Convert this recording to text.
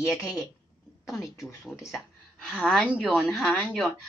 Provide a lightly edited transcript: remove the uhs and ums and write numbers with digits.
也可以。當你讀書的時候，很遠很遠。